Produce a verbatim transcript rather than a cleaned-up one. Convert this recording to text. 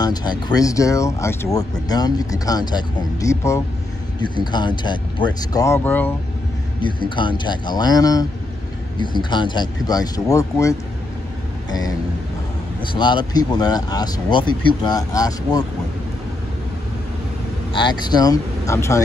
Contact Crisdale. I used to work with them. You can contact Home Depot. You can contact Brett Scarborough. You can contact Alana. You can contact people I used to work with. And uh, there's a lot of people that I, some wealthy people that I, I used to work with. Ask them. I'm trying to